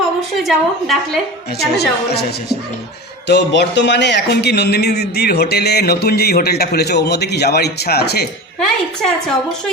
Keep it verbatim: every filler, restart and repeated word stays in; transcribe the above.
অবশ্যই যাবো ডাকলে, কেন আচ্ছা আচ্ছা যাবো না? আচ্ছা আচ্ছা আচ্ছা আচ্ছা। তো বর্তমানে এখন কি নন্দিনী দিদির হোটেলে, নতুন যেই হোটেলটা খুলেছে, ওর মধ্যে কি যাওয়ার ইচ্ছা আছে? হ্যাঁ, ইচ্ছা আছে অবশ্যই।